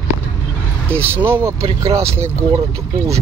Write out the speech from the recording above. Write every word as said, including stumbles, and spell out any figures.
И снова прекрасный город Ужгород.